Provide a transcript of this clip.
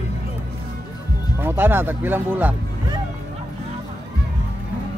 Pangutana, tagpilang bola?